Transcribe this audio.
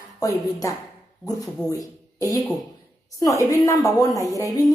O ibi da groupe boy. E yiko. Sinon, ebi number 1 na yira ebi.